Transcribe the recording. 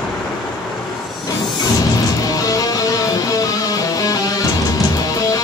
(no speech)